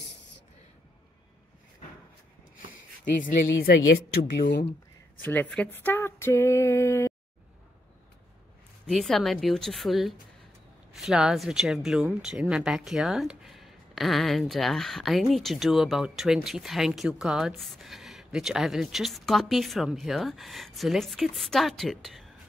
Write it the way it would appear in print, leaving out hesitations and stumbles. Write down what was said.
These lilies are yet to bloom. So let's get started. These are my beautiful flowers which have bloomed in my backyard. And I need to do about 20 thank you cards, which I will just copy from here. So let's get started.